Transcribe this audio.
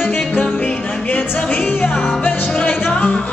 Che cammina 'mmiez' 'a via pe' sbraità.